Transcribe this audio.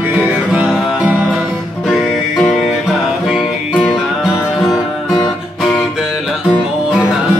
Guerra de la vida y del amor.